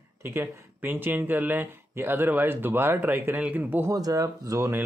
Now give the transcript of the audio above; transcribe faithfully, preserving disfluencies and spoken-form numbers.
ठीक है, pin change कर लें या अदरवाइज़ दोबारा ट्राई करें, लेकिन बहुत ज़्यादा जोर नहीं।